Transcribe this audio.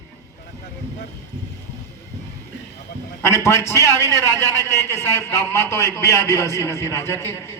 અને પછી આવીને રાજાને કહે કે સાહેબ, ગામમાં તો એક બી આદિવાસી નથી. રાજા કે